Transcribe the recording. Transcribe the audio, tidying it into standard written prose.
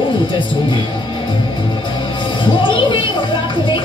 दोनों टेस्ट होंगे।